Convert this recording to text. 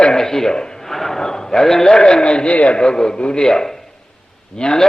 မရှိတော့ဒါဖြင့်လက်ကိုင်မရှိတဲ့ပုဂ္ဂိုလ်ဒုတိယဉာဏ်လ